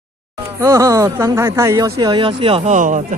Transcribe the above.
哦，张太太优秀优秀吼。